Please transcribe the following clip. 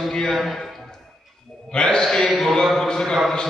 किया। भैंस के गोबर दूसरे का।